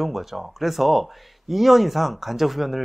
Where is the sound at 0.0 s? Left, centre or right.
Centre.